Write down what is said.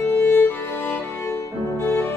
(no speech)